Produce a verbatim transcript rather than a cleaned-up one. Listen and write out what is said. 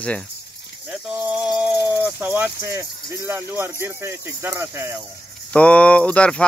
से? मैं तो स्वात से, जिला लोअर दीर से, चिकदर्रा से आया हूँ। तो उधर।